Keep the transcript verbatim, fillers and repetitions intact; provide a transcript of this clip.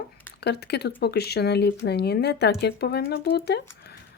Картки тут поки що наліплені не так, як повинно бути.